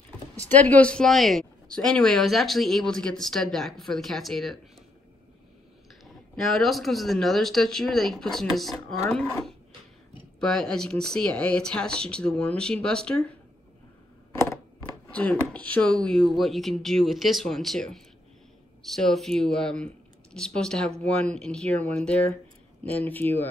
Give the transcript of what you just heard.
The stud goes flying. So anyway, I was actually able to get the stud back before the cats ate it. Now, it also comes with another stud shooter that he puts in his arm. But as you can see, I attached it to the Warmachine Buster to show you what you can do with this one too. So if you, you're supposed to have one in here and one in there. And then if you